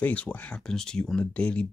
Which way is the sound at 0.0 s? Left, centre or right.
Centre.